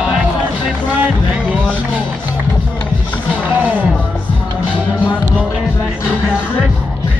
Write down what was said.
Backside flip right. Oh. Backside.